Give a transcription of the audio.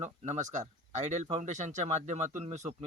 नमस्कार. आयडियल फाउंडेशनच्या माध्यमातून मी स्वप्नील.